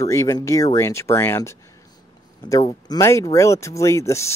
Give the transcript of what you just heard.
or even GearWrench brand. They're made relatively the